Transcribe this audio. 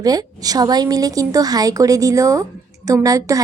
সবাই মিলে কিন্তু হাই করে দিল, তোমরা একটু।